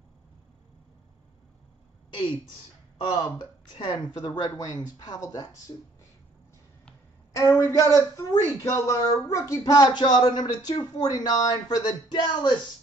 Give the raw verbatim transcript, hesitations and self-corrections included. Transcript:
Eight of ten for the Red Wings, Pavel Datsyuk. And we've got a three-color rookie patch auto number to two forty-nine for the Dallas